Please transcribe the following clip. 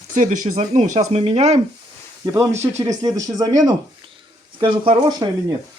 Следующую замену, ну, сейчас мы меняем, и потом еще через следующую замену скажу, хорошая или нет.